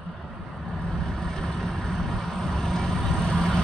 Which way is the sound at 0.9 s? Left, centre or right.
Centre.